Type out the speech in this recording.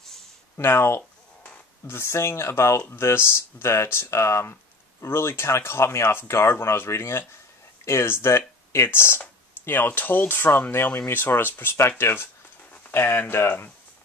Now, the thing about this that really kind of caught me off guard when I was reading it is that it's, you know, told from Naomi Misora's perspective, and